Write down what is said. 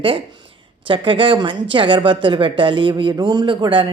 చక్కగా మంచి అగరబత్తులు పెట్టాలి. ఈ రూమ్లు కూడా.